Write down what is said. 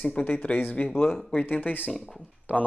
53,85. Então, a